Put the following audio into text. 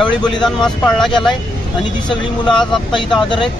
यावेळी बलिदान मास पाळला गेलाय आणि ती सगळी मुलं आज आत्ता इथं हजर आहेत.